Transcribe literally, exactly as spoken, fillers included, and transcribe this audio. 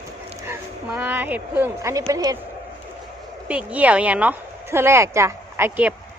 มาเห็ดผึ้ง อันนี้เป็นเห็ดปีกเหี่ยวอย่างเนาะเธอแรกจ้ะไอเก็บ